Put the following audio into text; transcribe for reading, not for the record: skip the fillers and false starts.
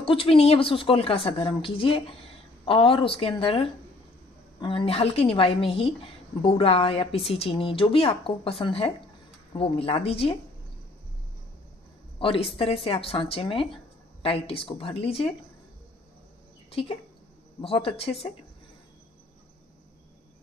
कुछ भी नहीं है, बस उसको हल्का सा गर्म कीजिए और उसके अंदर हल्की निवाई में ही बूरा या पिसी चीनी जो भी आपको पसंद है वो मिला दीजिए और इस तरह से आप सांचे में टाइट इसको भर लीजिए। ठीक है, बहुत अच्छे से।